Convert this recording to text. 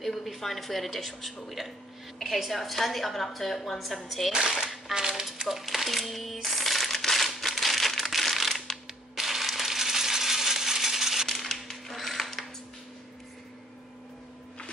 It would be fine if we had a dishwasher, but we don't. Okay, so I've turned the oven up to 170 and got these.